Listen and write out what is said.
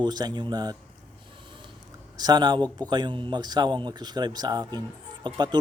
Sa inyong lahat. Sana wag po kayong magsawang mag-subscribe sa akin. Ipagpatuloy.